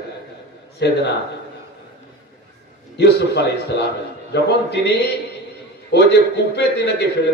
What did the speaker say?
সাইয়েদনা ইউসুফ আলাইহিস সালাম যখন তিনি ওই যে কূপে তিনাকে ফেলে।